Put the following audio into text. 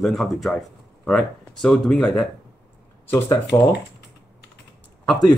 Learn how to drive. All right, so doing like that. So step 4, after you